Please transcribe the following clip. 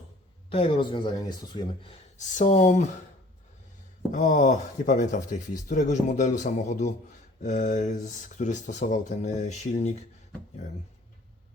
Tego rozwiązania nie stosujemy. Są, o, nie pamiętam w tej chwili, z któregoś modelu samochodu, który stosował ten silnik, nie wiem.